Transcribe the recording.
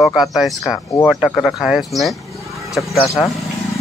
आता है इसका, वो अटक रखा है इसमें चपटा सा।